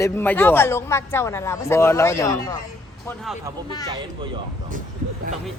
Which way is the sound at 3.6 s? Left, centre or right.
Centre.